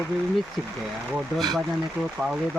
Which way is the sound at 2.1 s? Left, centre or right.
Centre.